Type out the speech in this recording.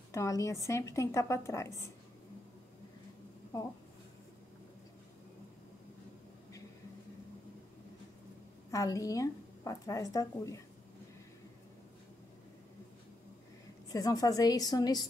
Então, a linha sempre tem que estar pra trás. Ó. A linha pra trás da agulha. Vocês vão fazer isso